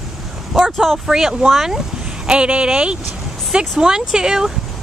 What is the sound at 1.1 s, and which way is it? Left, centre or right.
Speech, centre.